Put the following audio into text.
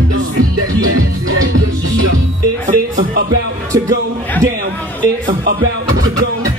That nasty, that gushy stuff. It's about to go down. It's about to go.